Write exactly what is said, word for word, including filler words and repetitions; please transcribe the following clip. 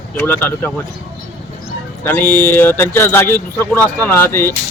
येवला तालुक्यामध्ये. आणि त्यांच्या जागी दुसरं कोण असताना ते.